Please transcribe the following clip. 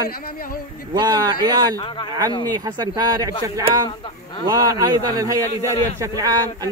وعيال عمي حسن فارع بشكل عام، وأيضا الهيئة الإدارية بشكل عام.